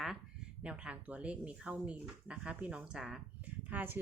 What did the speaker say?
แนวทางตัวเลขมีเข้ามีหลุดนะคะ พี่น้องจ๋าถ้าชื่